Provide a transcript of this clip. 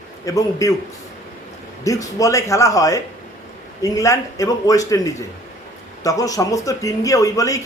এবং Duke's. Duke's বলে খেলা হয় ইংল্যান্ড এবং ওয়েস্ট ইন্ডিজে, তখন সমস্ত টিম গিয়ে ওই বলেই।